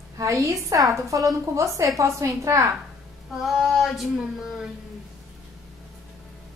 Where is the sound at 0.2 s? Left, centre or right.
Right.